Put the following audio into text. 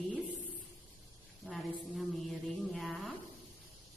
Garisnya miring ya.